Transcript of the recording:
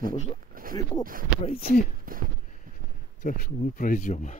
Можно легко пройти. Так что мы пройдем.